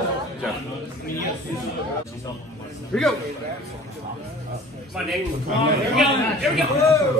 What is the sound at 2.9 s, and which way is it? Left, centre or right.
Speech, centre.